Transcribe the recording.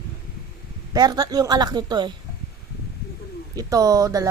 Pero tatlo yung anak nito eh. Ito, dalawa.